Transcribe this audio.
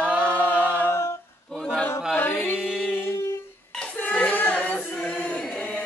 보답하리.